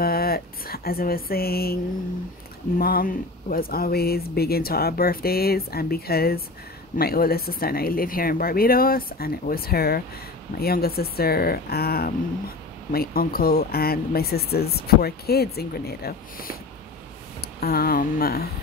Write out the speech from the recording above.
But as I was saying, Mom was always big into our birthdays, and because my older sister and I live here in Barbados, and it was her, my younger sister, my uncle, and my sister's four kids in Grenada.